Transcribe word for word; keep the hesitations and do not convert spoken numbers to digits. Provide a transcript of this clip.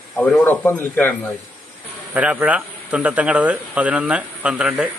അവരോടൊപ്പം നിൽക്കുക എന്നതായിരിക്കും. വരാപ്പുഴ തുണ്ടത്തങ്കടവ് പതിനൊന്ന് പന്ത്രണ്ട്.